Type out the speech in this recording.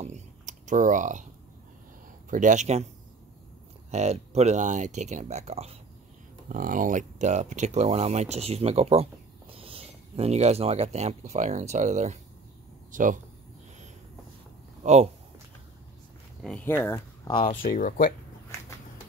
For dash cam. I had put it on, I had taken it back off. I don't like the particular one. I might just use my GoPro. And then you guys know I got the amplifier inside of there. So, oh, and here, I'll show you real quick.